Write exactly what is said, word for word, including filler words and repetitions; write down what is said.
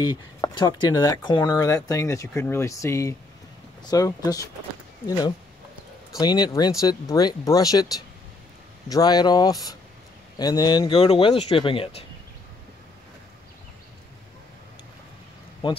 Tucked into that corner of that thing that you couldn't really see. So just, you know, clean it, rinse it, brush it, dry it off, and then go to weather stripping it. Once